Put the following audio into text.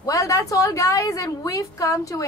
Well, that's all guys, and we've come to